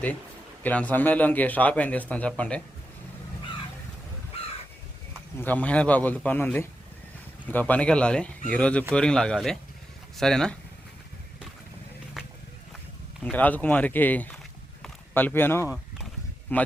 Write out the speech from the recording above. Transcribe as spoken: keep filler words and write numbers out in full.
ఇలాంటి సమయంలో ఇంక షాప్ ఏం చేస్తాను చెప్పండి. ఇంకా మహేంద్ర బాబు పని ఉంది, ఇంకా పనికి వెళ్ళాలి. ఈరోజు ఫ్లోరింగ్ లాగాలి, సరేనా? ఇంకా రాజకుమారికి పలిపాను.